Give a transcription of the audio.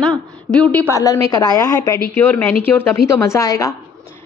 ना, beauty parlour में कराया है पेडिक्योर मैनिक्योर, तभी तो मज़ा आएगा।